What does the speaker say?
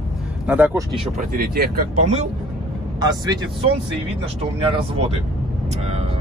Надо окошки еще протереть. Я их как помыл, а светит солнце и видно, что у меня разводы.